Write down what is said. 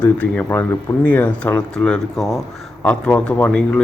பார்த்துக்கிட்டீங்க அப்படின்னா இந்த புண்ணிய ஸ்தலத்தில் இருக்கோம். ஆத்மார்த்தமாக நீங்களும்.